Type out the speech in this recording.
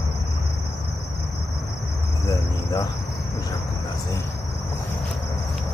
Coisa linda, ó. O jacundás, hein?